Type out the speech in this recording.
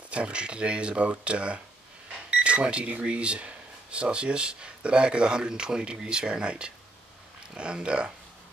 The temperature today is about 20 degrees Celsius. The back is 120 degrees Fahrenheit. And